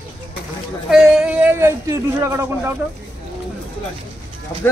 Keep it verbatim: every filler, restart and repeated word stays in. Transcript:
এই এই, এই, দুশো টাকাটা কোন দাও তো।